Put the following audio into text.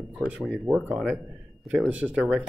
Of course, when you'd work on it, if it was just a rectangle